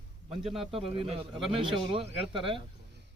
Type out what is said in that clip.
ಮಂಜುನಾಥ ರಮೇಶ್ ಅವರು ಹೇಳ್ತಾರೆ.